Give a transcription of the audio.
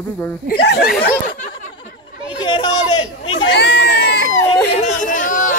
He can't hold it! He can't hold it! He can't hold it!